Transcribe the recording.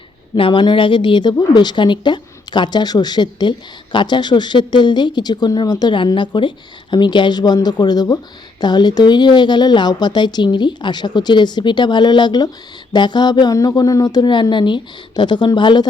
নামানোর আগে দিয়ে দেবো বেশ খানিকটা কাঁচা সর্ষের তেল। কাঁচা সর্ষের তেল দিয়ে কিছুক্ষণের মতো রান্না করে আমি গ্যাস বন্ধ করে দেবো। তাহলে তৈরি হয়ে গেল লাউ পাতায় চিংড়ি। আশা করছি রেসিপিটা ভালো লাগলো। দেখা হবে অন্য কোনো নতুন রান্না নিয়ে। ততক্ষণ ভালো।